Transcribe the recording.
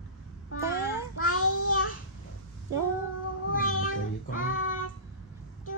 Té. Chú. Kỳ con.